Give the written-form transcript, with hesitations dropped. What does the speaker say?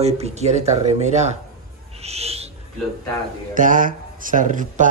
De piquear esta remera. Explotada. Está zarpada.